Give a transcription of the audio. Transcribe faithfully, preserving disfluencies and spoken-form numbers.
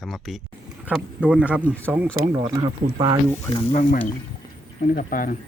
ธรรมปิ ครับโดนนะครับนี่สองสองดอดนะครับปูนปลาอยู่อันนั้นว่างใหม่ อันนี้กับปลานะ